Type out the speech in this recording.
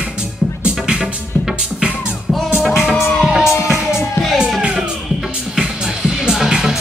Окей! Спасибо!